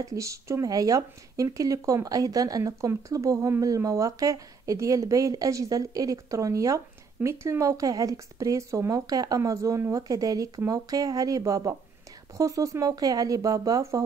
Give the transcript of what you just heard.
اللي شفتوا معايا. يمكن لكم أيضا انكم تطلبوهم من المواقع ديال بيع الأجهزة الإلكترونية مثل موقع علي اكسبريس وموقع امازون وكذلك موقع علي بابا. بخصوص موقع علي بابا فهو.